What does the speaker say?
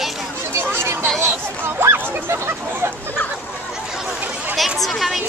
Thanks for coming.